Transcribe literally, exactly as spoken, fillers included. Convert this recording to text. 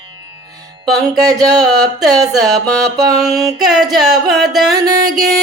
ಪಂಕಜಾಪ್ತ ಸಮ ಪಂಕಜವದನಗೆ.